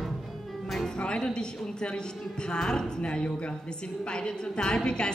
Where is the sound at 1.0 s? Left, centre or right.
Left.